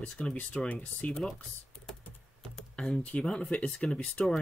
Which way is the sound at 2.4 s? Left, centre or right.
Centre.